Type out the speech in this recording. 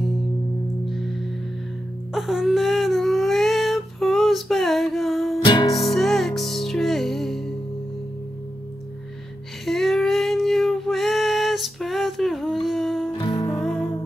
Under the lamppost back on 6th Street, hearing you whisper through the phone.